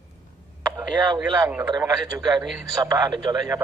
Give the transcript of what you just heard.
Iya, Gilang, terima kasih juga ini sapaan dan coleknya.